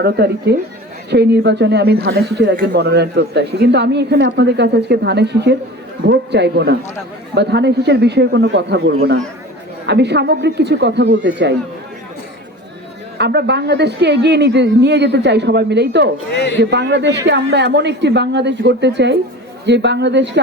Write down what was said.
12 তারিখে সেই নির্বাচনে আমি ধানের শীষের একজন মনোনয়ন প্রত্যাশী। কিন্তু আমি এখানে আপনাদের কাছে আজকে ধানের শীষের ভোট চাইবো না বা ধানের শীষের বিষয়ে কোনো কথা বলবো না। আমি সামগ্রিক কিছু কথা বলতে চাই। আমরা বাংলাদেশকে এগিয়ে নিয়ে যেতে চাই সবাই মিলেই তো, যে বাংলাদেশকে আমরা এমন একটি বাংলাদেশ গড়তে চাই যে বাংলাদেশকে।